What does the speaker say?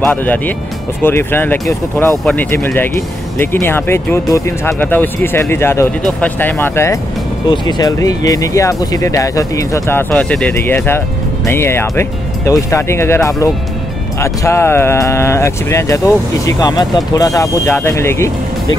बात हो जाती है, उसको रेफरेंस लग के उसको थोड़ा ऊपर नीचे मिल जाएगी। लेकिन यहाँ पे जो 2-3 साल करता है उसकी सैलरी ज़्यादा होती है। जो फर्स्ट टाइम आता है तो उसकी सैलरी ये नहीं कि आपको सीधे 250, 300, 400 ऐसे दे देगी, ऐसा नहीं है यहाँ पे। तो स्टार्टिंग अगर आप लोग अच्छा एक्सपीरियंस है तो किसी काम है तब थोड़ा सा आपको ज़्यादा मिलेगी। लेकिन।